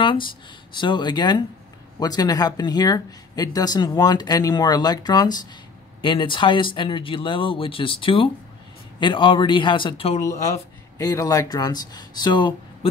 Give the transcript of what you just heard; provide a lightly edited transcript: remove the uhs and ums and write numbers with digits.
So again, what's going to happen here? It doesn't want any more electrons. In its highest energy level, which is 2, it already has a total of 8 electrons. So